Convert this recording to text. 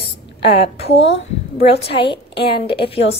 Pull real tight, and if you'll